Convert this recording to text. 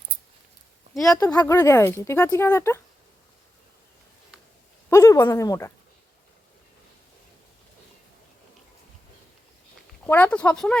যে যার তো ভাগ করে দেওয়া হয়েছে, তুই খাচ্ছিস কেন একটা? প্রচুর বদমাশি মোটা। ওরা তো সবসময়।